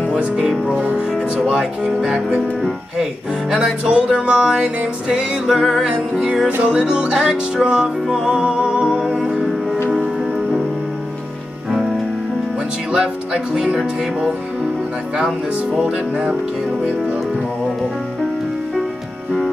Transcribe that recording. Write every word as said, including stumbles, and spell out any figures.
Was April, and so I came back with, hey, and I told her my name's Taylor, and here's a little extra foam. When she left, I cleaned her table, and I found this folded napkin with a poem.